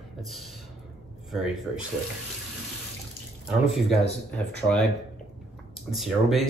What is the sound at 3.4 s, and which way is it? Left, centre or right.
Speech, centre.